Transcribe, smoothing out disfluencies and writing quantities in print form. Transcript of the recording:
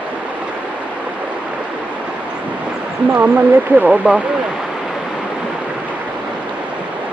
Mamma mia, che roba!